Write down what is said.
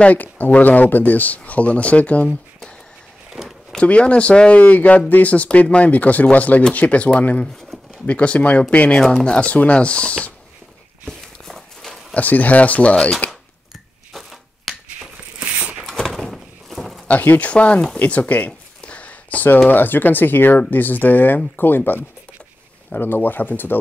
Like, we're gonna open this. Hold on a second. To be honest, I got this Speedmine because it was like the cheapest one, because in my opinion, as soon as it has like a huge fan, it's okay. So as you can see here, this is the cooling pad. I don't know what happened to the